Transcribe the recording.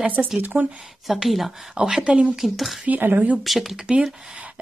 الأساس اللي تكون ثقيلة أو حتى اللي ممكن تخفي العيوب بشكل كبير.